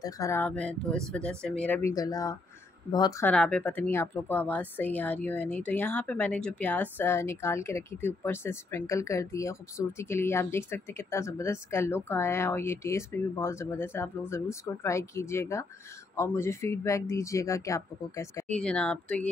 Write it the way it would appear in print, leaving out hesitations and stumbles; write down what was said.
ख़राब है, तो इस वजह से मेरा भी गला बहुत ख़राब है, पता नहीं आप लोग को आवाज़ सही आ रही हो या नहीं। तो यहाँ पे मैंने जो प्याज निकाल के रखी थी ऊपर से स्प्रिंकल कर दी है खूबसूरती के लिए। आप देख सकते हैं कितना ज़बरदस्त का लुक आया है और ये टेस्ट में भी बहुत ज़बरदस्त है। आप लोग ज़रूर इसको ट्राई कीजिएगा और मुझे फ़ीडबैक दीजिएगा कि आप लोगों को कैसा। जी जनाब, तो ये।